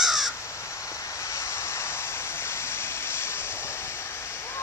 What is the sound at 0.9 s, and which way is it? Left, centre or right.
Vehicle, left.